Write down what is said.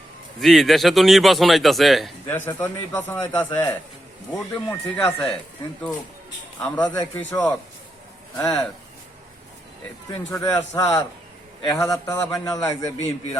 জি, দেশে তো নির্বাচন আইতাছে। দেশে তো নির্বাচন হইতাছে, ভোট দিমু ঠিক আছে, কিন্তু আমরা যে কৃষক, হ্যাঁ, 300 টাকার সার 1000 টাকা বান্যা লাগছে বিএনপির।